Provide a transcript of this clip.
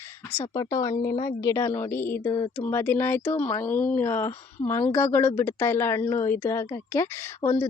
ಸಪೋಟೊ ಹಣ್ಣಿನ ಗಿಡ ನೋಡಿ, ಇದು ತುಂಬ ದಿನ ಆಯಿತು, ಮಂಗಗಳು ಬಿಡ್ತಾಯಿಲ್ಲ ಹಣ್ಣು ಇದಾಗಕ್ಕೆ. ಒಂದು.